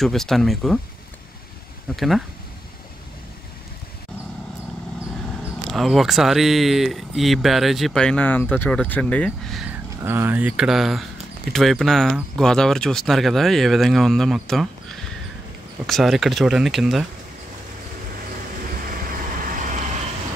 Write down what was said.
చూపిస్తాను మీకు, ఓకేనా. ఒకసారి ఈ బ్యారేజీ పైన అంతా చూడొచ్చండి. ఇక్కడ ఇటువైపున గోదావరి చూస్తున్నారు కదా ఏ విధంగా ఉందో మొత్తం. ఒకసారి ఇక్కడ చూడండి కింద.